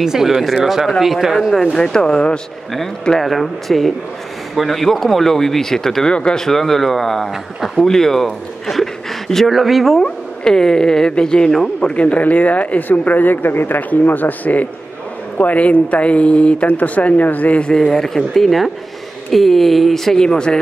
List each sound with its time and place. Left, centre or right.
0.0 s speech: centre
0.8 s speech: centre
2.7 s speech: centre
10.0 s speech: centre; by 17.6 s left
17.6 s speech: centre